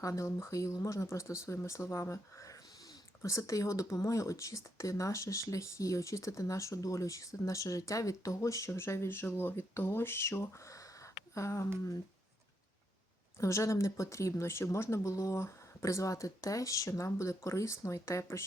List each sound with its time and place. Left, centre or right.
0.0 s speech: left
13.4 s speech: left